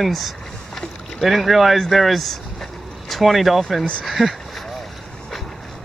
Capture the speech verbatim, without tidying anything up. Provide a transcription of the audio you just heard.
They didn't realize there was twenty dolphins.